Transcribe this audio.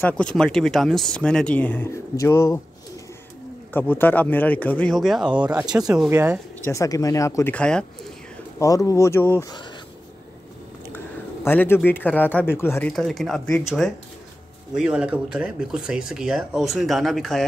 कुछ मल्टीविटामिन्स मैंने दिए हैं, जो कबूतर अब मेरा रिकवरी हो गया और अच्छे से हो गया है, जैसा कि मैंने आपको दिखाया। और वो जो पहले जो बीट कर रहा था बिल्कुल हरी था, लेकिन अब बीट जो है वही वाला कबूतर है, बिल्कुल सही से किया है और उसने दाना भी खाया।